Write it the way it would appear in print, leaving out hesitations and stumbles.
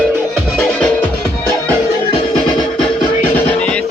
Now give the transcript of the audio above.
อันนี้